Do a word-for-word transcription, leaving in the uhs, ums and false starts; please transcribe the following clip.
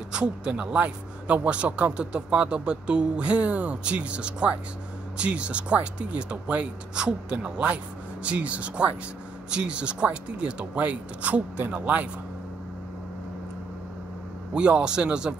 The truth, and the life. No one shall come to the Father but through him, Jesus Christ. Jesus Christ, he is the way, the truth, and the life. Jesus Christ. Jesus Christ, he is the way, the truth, and the life. We all sinners and